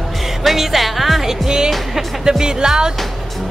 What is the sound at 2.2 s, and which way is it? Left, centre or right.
Music, centre.